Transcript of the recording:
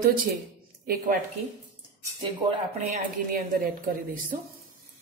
છે એક વાટકી, તે ગોળ આપણે આ ઘીની અંદર એડ કરી દઈશું.